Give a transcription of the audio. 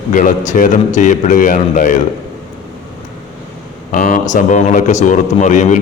ഗളച്ഛേദം ചെയ്യപ്പെടുകയാണുണ്ടായത്. ആ സംഭവങ്ങളൊക്കെ സൂറത്ത് മറിയമിൽ